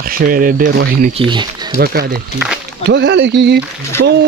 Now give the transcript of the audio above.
شوی دی، ډېر وهې نه کېږي. 2 کاله کېږي. 2 کاله کېږي.